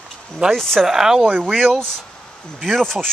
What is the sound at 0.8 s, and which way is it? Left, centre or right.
Speech, centre.